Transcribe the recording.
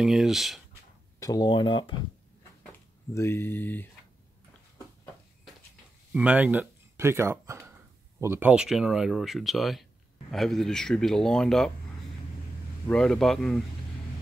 Thing is to line up the magnet pickup, or the pulse generator I should say. I have the distributor lined up, rotor button.